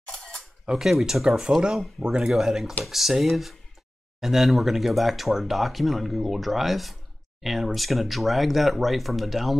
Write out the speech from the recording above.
Okay, we took our photo. We're going to go ahead and click save. And then we're going to go back to our document on Google Drive, and we're just going to drag that right from the download.